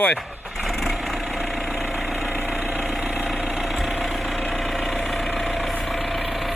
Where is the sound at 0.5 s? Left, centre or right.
Centre.